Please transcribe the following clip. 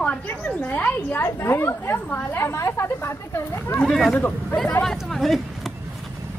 Market में नया है यार, क्या माल है। हमारे साथ बातें कर ले। मुझे जाने दो। नहीं।